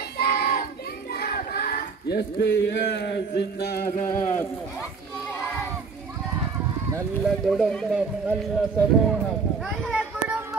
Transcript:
SPS സിന്ദാബാദ്. നല്ല കുടുംബം, നല്ല സമൂഹം. നല്ല കുടുംബം.